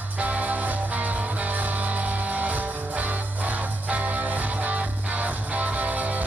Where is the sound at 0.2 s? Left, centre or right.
Right.